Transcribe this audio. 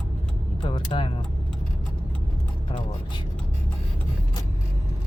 І повертаємо праворуч.